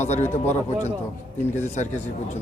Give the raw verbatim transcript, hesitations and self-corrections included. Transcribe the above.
মাঝারি হইতে বড় পর্যন্ত, তিন কেজি চার কেজি পর্যন্ত।